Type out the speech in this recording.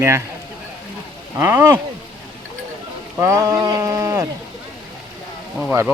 เนี่ย เอา ปาด ว่าหวาด